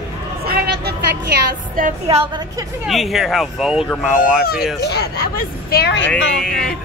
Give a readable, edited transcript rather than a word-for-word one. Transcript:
Sorry about the fuck yeah stuff, you all, but I couldn't help You hear how vulgar my wife is? I did. I was very vulgar.